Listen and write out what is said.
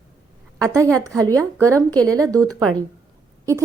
आता ह्यात घालूया गरम केलेलं दूध पाणी. इथे.